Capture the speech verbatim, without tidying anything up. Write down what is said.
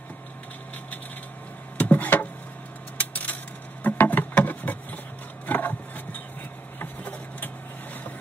(no speech)